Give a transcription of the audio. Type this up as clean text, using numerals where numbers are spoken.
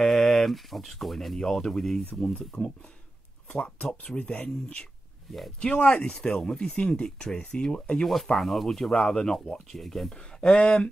I'll just go in any order with these ones that come up. Flattop's Revenge. Yeah. Do you like this film? Have you seen Dick Tracy? Are you a fan, or would you rather not watch it again?